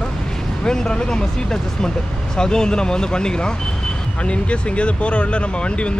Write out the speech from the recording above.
வேணுன்ற அளவுக்கு நம்ம seat adjustment, so அதுவும் வந்து நம்ம வந்து பண்ணிக்கலாம். And in case எங்கேயாவது போகிற வழியில் நம்ம வண்டி வந்து